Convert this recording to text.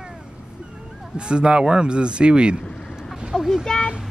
This is not worms, this is seaweed. Okay, Dad.